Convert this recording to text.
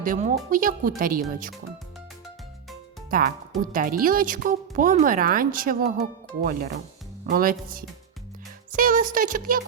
Кладемо у яку тарілочку? Так, у тарілочку помаранчевого кольору. Молодці. Цей листочок.